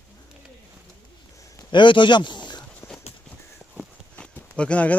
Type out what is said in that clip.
Evet hocam. Bakın arkadaşlar.